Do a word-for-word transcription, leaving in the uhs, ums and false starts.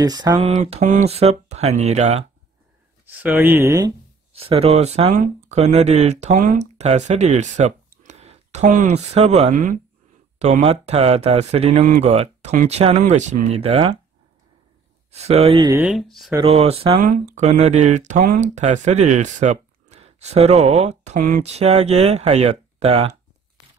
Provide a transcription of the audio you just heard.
상통섭하니라. 써이 서로상 거느릴 통 다스릴 섭. 통섭은 도맡아 다스리는 것, 통치하는 것입니다. 써이 서로상 거느릴 통 다스릴 섭, 서로 통치하게 하였다.